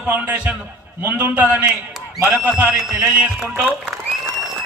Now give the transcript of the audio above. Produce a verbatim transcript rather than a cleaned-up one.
Foundation ముందుంటుందని మరొకసారి తెలియజేసుకుంటూ.